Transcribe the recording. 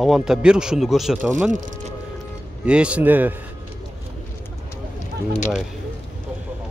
Аванта 1, ушуну көрсөтөмүн. Ээсине мындай.